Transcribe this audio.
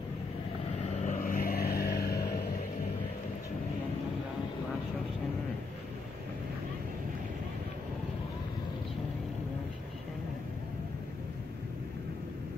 (no speech)